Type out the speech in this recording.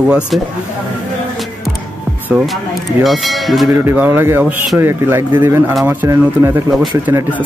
আছে। So viewers, যদি ভিডিওটি ভালো লাগে অবশ্যই একটি লাইক দিয়ে দেবেন, আর আমার চ্যানেল নতুন হয়ে থাকলে অবশ্যই চ্যানেলটি।